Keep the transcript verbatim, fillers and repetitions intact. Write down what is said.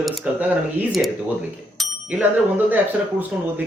ಕಲ್ತಾಗ ನಮಗೆ ಈಸಿ ಆಗುತ್ತೆ ಓದ್ಲಿಕ್ಕೆ. ಇಲ್ಲಾಂದ್ರೆ ಒಂದೊಂದೇ ಅಕ್ಷರ ಕೂಡಿಸ್ಕೊಂಡು ಓದ್ಲಿಕ್ಕೆ.